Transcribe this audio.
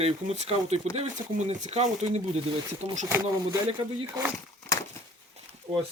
Кому цікаво, той подивиться, кому не цікаво, той не буде дивитися, тому що це нова модель, яка доїхала. Ось.